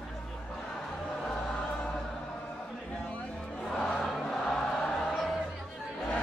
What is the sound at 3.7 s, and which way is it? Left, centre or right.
Crowd, centre.